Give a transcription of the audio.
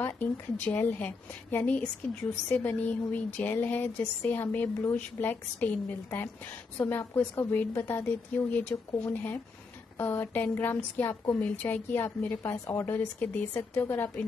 Ink jail है, यानी इसकी जूस से बनी हुई जेल है जिससे हमें bluish black stand मिलता है। सो मैं आपको इसका वेट बता देती हूँ। ये जो कोन है 10 ग्राम्स की आपको मिल जाएगी। आप मेरे पास ऑर्डर इसके दे सकते हो अगर आप।